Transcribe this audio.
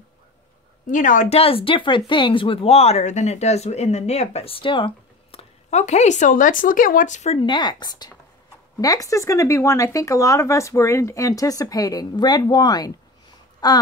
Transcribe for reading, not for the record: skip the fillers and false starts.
You know, it does different things with water than it does in the nib, but still. Okay, so let's look at what's for next. Next is going to be one I think a lot of us were anticipating, red wine.